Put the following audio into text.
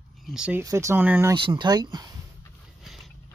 You can see it fits on there nice and tight.